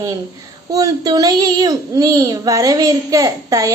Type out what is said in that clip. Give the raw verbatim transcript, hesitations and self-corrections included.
உன் துணையையும் நீ வரவேற்க தயார்.